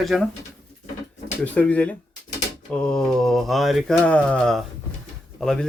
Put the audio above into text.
Canım. Göster güzelim. Oo, harika. Alabilir.